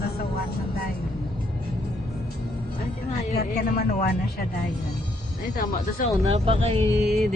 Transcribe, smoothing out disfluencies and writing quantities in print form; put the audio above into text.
Sa 1 na dayon. Ay, tinayo. Akyat ka naman 1 na siya dayon. Ay, tama. Sa una pa kay.